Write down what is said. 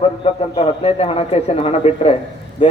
ಬರ್ತಕ್ಕಂಥ 15ನೇ ಹಣಕಾಸಿನ ಹಣ ಬಿಟ್ಟರೆ.